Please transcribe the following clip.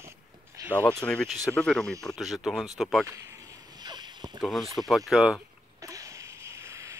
Dává co největší sebevědomí, protože tohle to pak.